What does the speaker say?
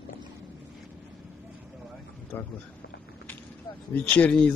Вот так вот. Вечерний.